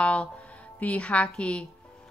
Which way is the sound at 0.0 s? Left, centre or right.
Left.